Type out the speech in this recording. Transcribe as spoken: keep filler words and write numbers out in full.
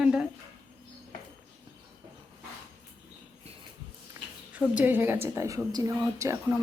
এখানটায় সবজি এসে গেছে, তাই সবজি নেওয়া হচ্ছে এখন।